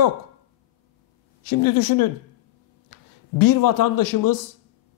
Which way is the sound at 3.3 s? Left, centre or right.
Left.